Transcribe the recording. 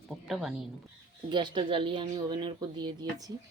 পুরটা বানিয়ে নেব। গ্যাসটা জ্বালিয়ে আমি ওভেনের উপর দিয়ে দিয়েছি।